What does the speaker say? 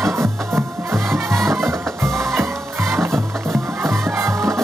(no speech)